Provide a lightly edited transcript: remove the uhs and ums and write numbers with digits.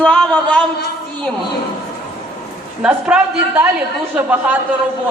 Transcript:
Слава вам всім! Насправді далі дуже багато роботи.